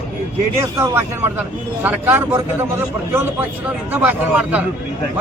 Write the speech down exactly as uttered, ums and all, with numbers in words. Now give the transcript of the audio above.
J D S ನವ್ರು ಭಾಷಣ ಮಾಡ್ತಾರೆ. ಸರ್ಕಾರ ಬರೋಕ್ಕಿಂತ ಮೊದಲು ಪ್ರತಿಯೊಂದು ಪಕ್ಷದವ್ರು ಇದನ್ನ ಭಾಷಣ ಮಾಡ್ತಾರೆ.